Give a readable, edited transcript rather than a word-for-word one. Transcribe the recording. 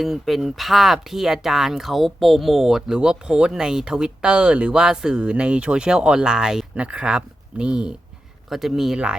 ซึ่งเป็นภาพที่อาจารย์เขาโปรโมทหรือว่าโพสต์ในทวิตเตอร์หรือว่าสื่อในโซเชียลออนไลน์นะครับ นี่ ก็จะมีหลาย